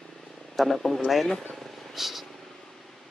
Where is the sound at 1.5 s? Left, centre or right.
Centre.